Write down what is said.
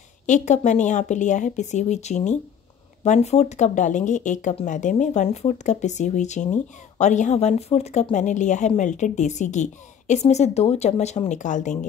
1 cup मैंने यहाँ पे लिया है पिसी हुई चीनी। 1/4 कप डालेंगे 1 कप मैदे में, 1/4 कप पिसी हुई चीनी और यहाँ 1/4 कप मैंने लिया है मेल्टेड देसी घी। इसमें से 2 चम्मच हम निकाल देंगे।